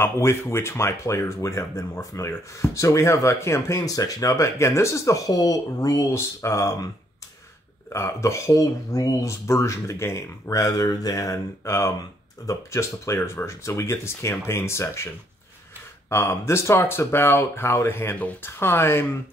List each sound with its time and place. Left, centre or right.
0.0 s speech: left
7.9 s speech: left
10.6 s speech: left
16.1 s speech: left